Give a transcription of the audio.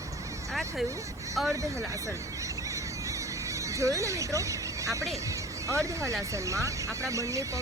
આ થયું અર્ધ હલાસન. જોયું ને મિત્રો, આપણે અર્ધ હલાસનમાં આપણા બંને પગ.